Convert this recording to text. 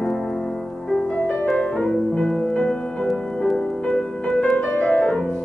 (no speech)